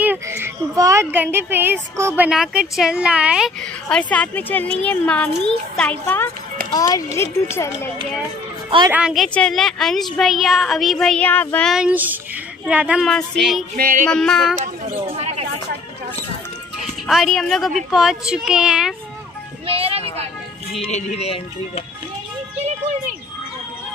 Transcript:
बहुत गंदे फेस को बनाकर चल रहा है और साथ में चल रही है मामी साहिबा और रिद्धू चल रही है और आगे चल रहे हैं अंश भैया, अभी भैया, वंश, राधा मौसी, मम्मा। और ये हम लोग अभी पहुंच चुके हैं। धीरे धीरे एंट्री कर।